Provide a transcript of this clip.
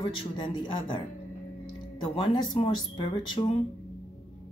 Spiritual than the other. The one that's more spiritual.